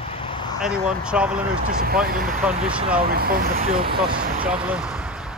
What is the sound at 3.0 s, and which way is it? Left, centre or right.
Speech, right.